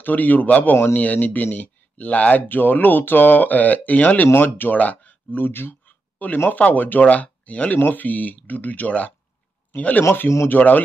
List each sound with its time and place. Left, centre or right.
0.0 s speech: left